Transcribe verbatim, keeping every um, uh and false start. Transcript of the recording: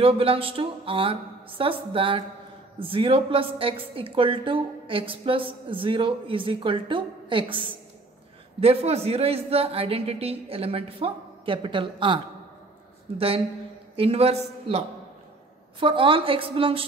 Belongs to R such that zero plus x equal to x plus zero is equal to x. Therefore, zero is the identity element for capital R. Then inverse law. For all x belongs